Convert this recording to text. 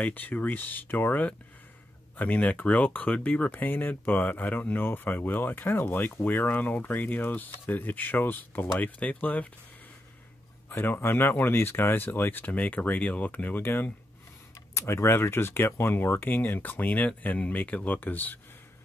To restore it. I mean, that grill could be repainted, but I don't know if I will. I kind of like wear on old radios. It shows the life they've lived. I'm not one of these guys that likes to make a radio look new again. I'd rather just get one working and clean it and make it look as